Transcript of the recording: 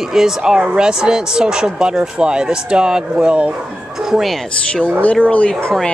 Is our resident social butterfly. This dog will prance. She'll literally prance.